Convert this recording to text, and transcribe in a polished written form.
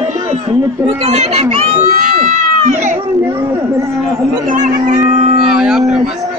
Putra. Ya, Mas.